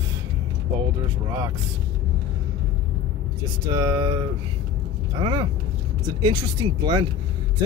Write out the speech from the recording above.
Boulders, rocks. Just, I don't know. It's an interesting blend.